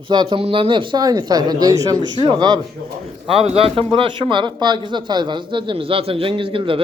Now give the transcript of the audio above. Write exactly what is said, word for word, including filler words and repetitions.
Zaten bunların hepsi aynı tayfa. Değişen bir şey yok abi. Abi zaten burası şımarık Pakize tayfası dediğimiz. Zaten Cengizgil'de.